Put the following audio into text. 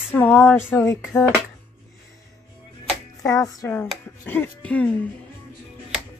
Smaller so they cook faster.